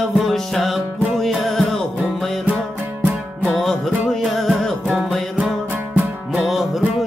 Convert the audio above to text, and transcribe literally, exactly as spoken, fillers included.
و شب بوی حمیرا، ماه روی حمیرا، ماه.